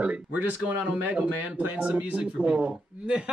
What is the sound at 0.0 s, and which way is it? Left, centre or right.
Speech, right.